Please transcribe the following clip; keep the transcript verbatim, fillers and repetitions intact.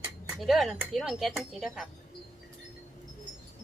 นี่เด้อนะพี่น้องแกะจังสีเด้อครับ